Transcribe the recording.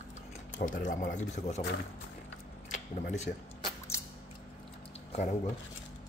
Kalau tadi lama lagi bisa gosong lagi. Udah manis ya. Sekarang gue.